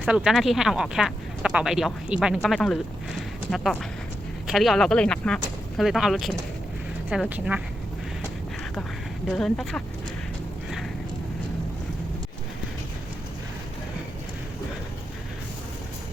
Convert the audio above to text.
สรุปเจ้าหน้าที่ให้เอาออกแค่กระเป๋าใบเดียว อีกใบหนึ่งก็ไม่ต้องรื้อ แล้วก็ carry-on เราก็เลยหนักมาก ก็เลยต้องเอารถเข็น ใส่รถเข็นมา ก็เดินไปค่ะ